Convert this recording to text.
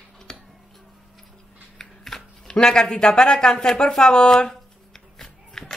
Una cartita para Cáncer, por favor.